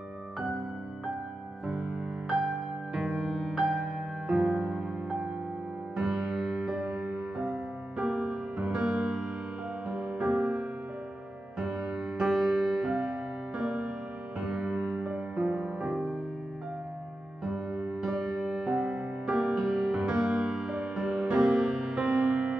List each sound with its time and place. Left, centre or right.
2.9 s music: centre
6.0 s music: centre
18.0 s music: centre